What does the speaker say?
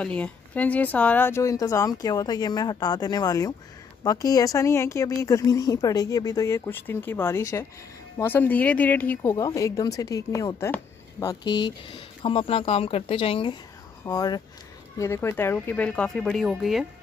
वाली है। फ्रेंड्स, ये सारा जो इंतज़ाम किया हुआ था ये मैं हटा देने वाली हूँ। बाकी ऐसा नहीं है कि अभी गर्मी नहीं पड़ेगी, अभी तो ये कुछ दिन की बारिश है, मौसम धीरे धीरे ठीक होगा, एकदम से ठीक नहीं होता है। बाकी हम अपना काम करते जाएंगे। और ये देखो, ये तैड़ू की बेल काफ़ी बड़ी हो गई है।